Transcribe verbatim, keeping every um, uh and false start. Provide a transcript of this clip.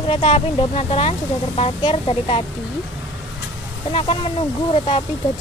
Kereta api Ndau Penataran sudah terparkir dari tadi dan akan menunggu kereta api Gajah.